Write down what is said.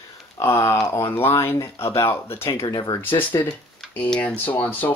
online about the tanker never existed, and so on and so